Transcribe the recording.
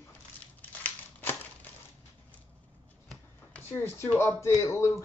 Series 2 update, Luke